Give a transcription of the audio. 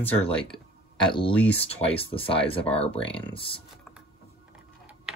Are like at least twice the size of our brains.